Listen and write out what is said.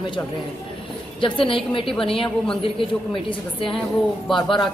में चल रहे हैं। जब से नई कमेटी बनी है, वो मंदिर के जो कमेटी सदस्य हैं वो बार बार।